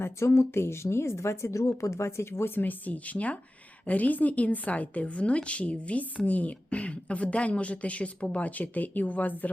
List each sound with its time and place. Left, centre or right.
0.0 s speech: left
2.6 s a woman's voice: left